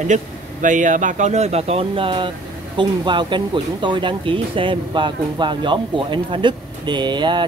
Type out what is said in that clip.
Anh Đức. Vậy bà con ơi, bà con cùng vào kênh của chúng tôi đăng ký xem và cùng vào nhóm của anh Phan Đức để.